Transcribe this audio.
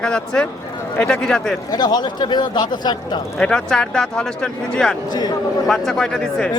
দেখা যাচ্ছে, এটা কি জাতের? এটা হলস্টেইন দাঁতে চারটা। এটা চার দাঁত হলস্টেইন ফ্রিজিয়ান। জি। বাচ্চা কয়টা দিছে?